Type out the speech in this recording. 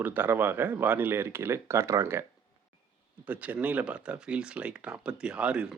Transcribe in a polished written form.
ஒரு தரவாக வானிலை அறிக்கையில் காட்டுறாங்க. இப்போ சென்னையில் பார்த்தா ஃபீல்ஸ் லைக் 46.